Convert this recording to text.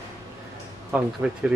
ห้อง cafeteria.